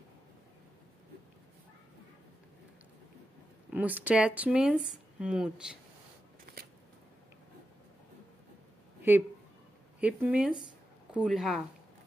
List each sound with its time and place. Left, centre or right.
3.7 s speech: centre
6.5 s shuffling cards: right
9.1 s speech: centre